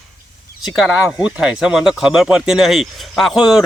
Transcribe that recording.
શિકાર આ શું થાય છે મને તો ખબર પડતી નહીં. આખો.